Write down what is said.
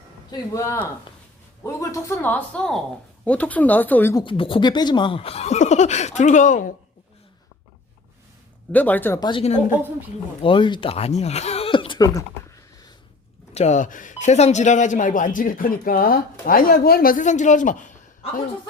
저기 뭐야. 얼굴 턱선 나왔어. 어, 턱선 나왔어. 이거 뭐 고개 빼지 마. 들어가. 내가 말했잖아. 빠지긴 했는데. 손 빈 거. 어이, 아니야. 들어가. 자, 세상 지랄하지 말고 안 찍을 거니까. 아니야, 그거 하지 마. 세상 지랄하지 마. 안 고쳤어?